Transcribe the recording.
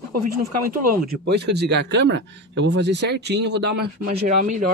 O vídeo não ficar muito longo. Depois que eu desligar a câmera, eu vou fazer certinho, vou dar uma geral melhor.